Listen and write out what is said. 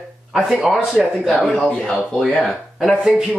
I think, honestly, I think that'd be helpful. Helpful, yeah. And I think people